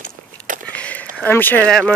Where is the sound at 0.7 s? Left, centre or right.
Left.